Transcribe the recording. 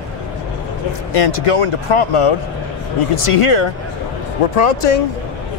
And to go into prompt mode, you can see here, we're prompting.